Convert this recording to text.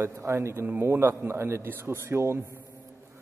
Seit einigen Monaten eine Diskussion.